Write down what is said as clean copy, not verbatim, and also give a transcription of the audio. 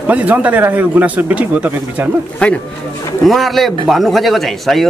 पछि जनताले राखेको गुनासो बेठिक हो तपाईँको विचारमा? होइन, उहाँहरूले भन्नु खोजेको चाहिँ सही हो।